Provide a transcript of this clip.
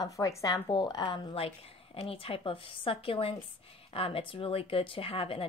For example, like any type of succulents, it's really good to have in a